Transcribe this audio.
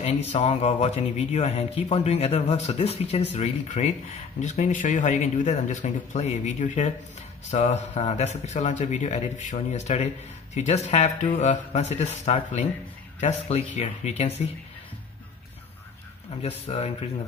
Any song or watch any video and keep on doing other work. So this feature is really great. I'm just going to show you how you can do that. I'm just going to play a video here. So that's the Pixel Launcher video I did shown you yesterday. So you just have to once it is start playing, just click here. You can see I'm just increasing the